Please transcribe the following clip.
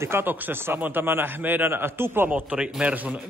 Katoksessa. Samoin tämän meidän tuplamoottori Mersun.